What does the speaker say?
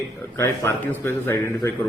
कांय parking spaces identify करून.